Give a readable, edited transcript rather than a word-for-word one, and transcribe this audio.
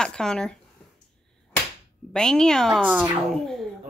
Connor. Bam!